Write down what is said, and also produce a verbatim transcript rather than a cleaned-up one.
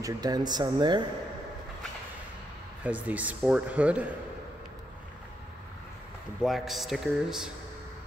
Dents on there. Has the sport hood, the black stickers.